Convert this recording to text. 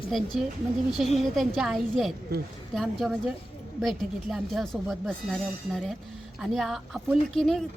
त्यांची म्हणजे विशेष म्हणजे त्यांच्या आई जे आहेत त्या आमच्या म्हणजे बैठकीतल्या आमच्यासोबत बसणाऱ्या उठणाऱ्या आहेत आणि आपुलकीने.